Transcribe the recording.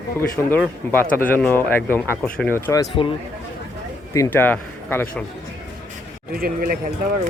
খুবই সুন্দর, বাচ্চাদের জন্য একদম আকর্ষণীয় চয়েসফুল তিনটা কালেকশন। দুজন মিলে খেলতে পারবো।